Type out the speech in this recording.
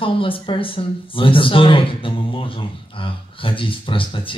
Homeless person. Но это здорово, когда мы можем ходить в простоте.